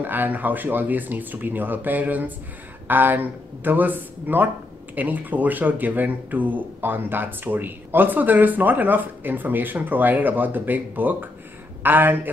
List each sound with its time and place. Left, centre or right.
0.0 s speech: right